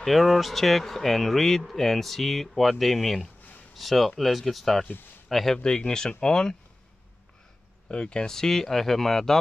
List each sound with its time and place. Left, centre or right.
0.0 s speech: centre
5.6 s speech: centre
7.9 s speech: left
8.4 s speech: centre